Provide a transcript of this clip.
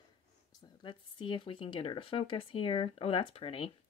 So let's see if we can get her to focus here. Oh, that's pretty.